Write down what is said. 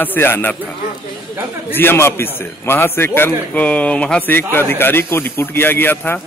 से आना था जीएम ऑफिस से, वहां से एक अधिकारी को डिप्यूट किया गया था।